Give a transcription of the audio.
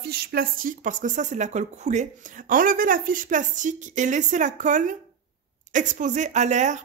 Fiche plastique, parce que ça c'est de la colle coulée. Enlevez la fiche plastique et laissez la colle exposée à l'air.